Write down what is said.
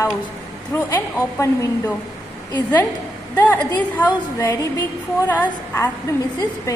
House through an open window. "Isn't this house very big for us?" asked Mrs.